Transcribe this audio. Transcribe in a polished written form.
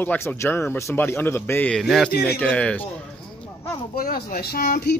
Look like some germ or somebody under the bed. Nasty neck ass. Mama boy, I was like Sean P.